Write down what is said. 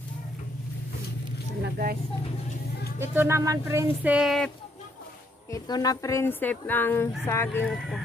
Ito na guys. Ito naman, prinsip. Ito na, prinsip, ng saging ko.